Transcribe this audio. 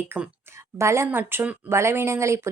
பலம் மற்றும் பலவீனங்களை.